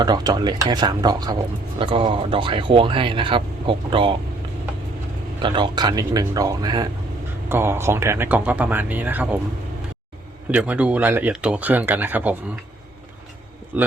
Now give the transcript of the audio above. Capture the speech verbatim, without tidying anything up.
ดอกเจาะเหล็กให้ สาม ดอกครับผม แล้วก็ดอกไขควงให้นะครับ หก ดอก กับดอกขันอีก หนึ่ง ดอกนะฮะ ก็ของแถมในกล่องก็ประมาณนี้นะครับผม เดี๋ยวมาดูรายละเอียดตัวเครื่องกันนะครับผม